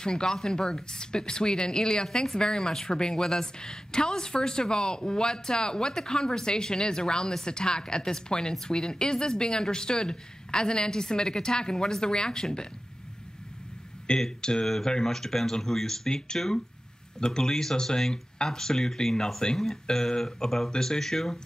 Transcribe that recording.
From Gothenburg, Sweden. Ilya, thanks very much for being with us. Tell us, first of all, what the conversation is around this attack at this point in Sweden. Is this being understood as an anti-Semitic attack, and what has the reaction been? It very much depends on who you speak to. The police are saying absolutely nothing about this issue.